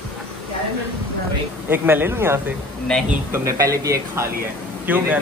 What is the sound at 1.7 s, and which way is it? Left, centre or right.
A man's voice, centre.